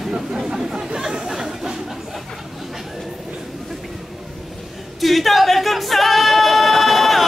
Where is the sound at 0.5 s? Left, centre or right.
Right.